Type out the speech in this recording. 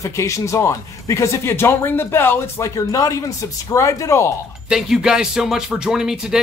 Notifications on, because if you don't ring the bell, it's like you're not even subscribed at all. Thank you guys so much for joining me today.